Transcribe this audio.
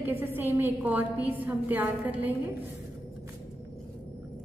तरीके से सेम एक और पीस हम तैयार कर लेंगे।